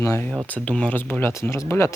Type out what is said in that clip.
Знаю, я оце думаю розбавляти, не розбавляти.